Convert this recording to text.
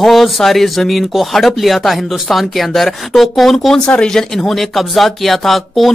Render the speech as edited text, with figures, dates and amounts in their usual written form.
बहुत सारी जमीन को हड़प लिया था हिंदुस्तान के अंदर। तो कौन कौन सा रीजन इन्होंने कब्जा किया था, कौन